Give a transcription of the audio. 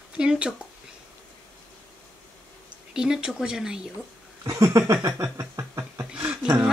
リノチョコ。リノチョコじゃないよ。リノ。